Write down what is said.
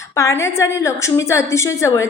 पाण्याचा आणि लक्ष्मीचा अतिशय जवळ.